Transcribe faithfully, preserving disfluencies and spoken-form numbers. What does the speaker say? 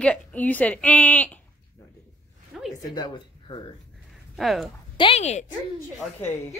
You said eh. No, I didn't. No, I said that with her. Oh. Dang it! Okay.